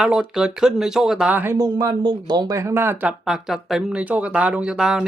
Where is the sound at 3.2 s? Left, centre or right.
Centre.